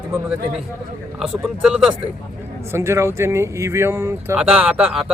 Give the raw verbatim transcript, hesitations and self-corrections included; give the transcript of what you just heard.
बनवलं त्यांनी, असं पण चालत असतंय. संजय राऊत यांनी ईव्हीएम आता आता आता.